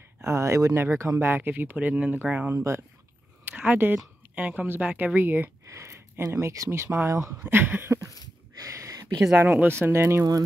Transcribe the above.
It would never come back if you put it in the ground, but I did, and it comes back every year, and it makes me smile because I don't listen to anyone.